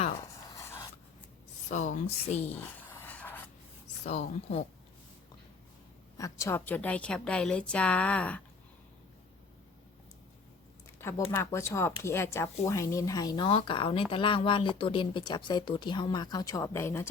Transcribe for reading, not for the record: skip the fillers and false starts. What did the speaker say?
24 26 มักชอบจดได้แคปได้เลยจ้า ถ้าบ่มักบ่ชอบที่แอดจับคู่ให้เน้นให้เนาะก็เอาในตารางว่านหรือตัวเด่นไปจับใส่ตัวที่เฮามักเฮาชอบได้เนาะ